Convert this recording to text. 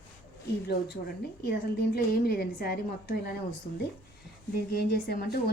ఈ బ్లౌజ్ చూడండి, ఇది అసలు దీంట్లో ఏమీ లేదండి, శారీ మొత్తం ఇలానే వస్తుంది. దీనికి ఏం చేసామంటే